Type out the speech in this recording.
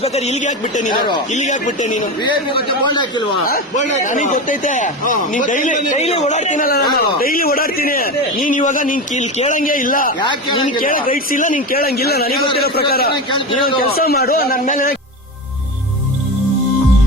ಬೇಕಾದ್ರೆ ಇಲ್ಲಿಗೆ ಯಾಕೆ ಬಿಟ್ಟೆ ನೀನು? ಯಾರು? ಇಲ್ಲಿಗೆ ಯಾಕೆ ಬಿಟ್ಟೆ ನೀನು? VIP ಗೊತ್ತೆ ಬೋರ್ಡ್ ಹಾಕಿಲ್ವಾ? ಬೋರ್ಡ್ ನನಗೆ ಗೊತ್ತೈತೆ. ನೀನ್ ಡೈಲಿ ಡೈಲಿ ಓಡಾಡ್ತೀನಲ್ಲ ನಾನು, ಡೈಲಿ ಓಡಾಡ್ತೀನಿ. ನೀನ್ ಇವಾಗ ನೀನ್ ಇಲ್ಲಿ ಕೇಳಂಗೆ ಇಲ್ಲ. ಯಾಕೆ ನೀನ್ ಕೇಳಕ್ ರೈಟ್ಸ್ ಇಲ್ಲ, ನೀನ್ ಕೇಳಂಗಿಲ್ಲ. ನನಗೆ ಗೊತ್ತಿರೋ ಪ್ರಕಾರ ನೀನ್ ಕೆಲಸ ಮಾಡು, ನನ್ ಮೇಲೆ.